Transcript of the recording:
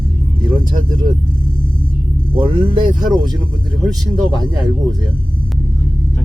이런 차들은 원래 사러 오시는 분들이 훨씬 더 많이 알고 오세요.